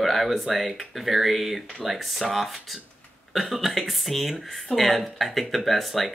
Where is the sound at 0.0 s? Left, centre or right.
Centre.